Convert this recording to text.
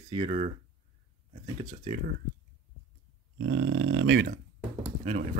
Theater. I think it's a theater. Maybe not. Anyway,